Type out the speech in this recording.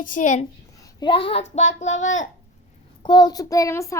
Için rahat baklava koltuklarımız.